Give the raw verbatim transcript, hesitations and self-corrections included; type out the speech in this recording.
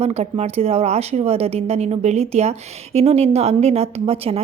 Cut ಮಾಡಿಸಿದ್ರು. ಅವರ ಆಶೀರ್ವಾದದಿಂದ ನೀನು ಬೆಳೀತೀಯ, ಇನ್ನು ನಿನ್ನ ಅಂಗಡಿನ ತುಂಬ ಚೆನ್ನಾಗಿ.